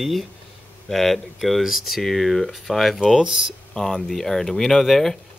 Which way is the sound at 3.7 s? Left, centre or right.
Centre.